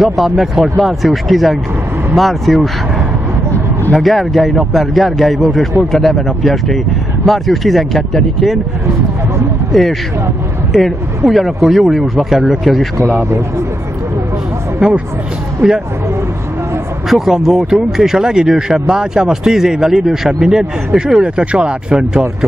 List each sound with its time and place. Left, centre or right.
0.0 s a man's voice: centre
3.9 s a man's voice: centre
9.7 s a man's voice: centre
14.8 s speech: right
17.1 s speech: centre